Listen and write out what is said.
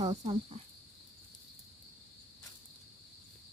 องสามค่ะ